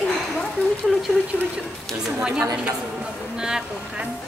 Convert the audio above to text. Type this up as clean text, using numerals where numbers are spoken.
Lucu banget, lucu, lucu, lucu, lucu. Ini semuanya aku dikasih bunga-bunga tuh kan.